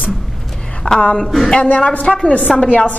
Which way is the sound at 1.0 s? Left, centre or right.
Left.